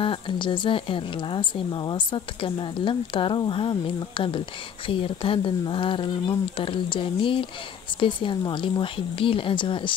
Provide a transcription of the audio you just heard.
الجزائر العاصمة وسط كما لم تروها من قبل. خيرت هذا النهار الممطر الجميل spécialement لمحبي الأجواء.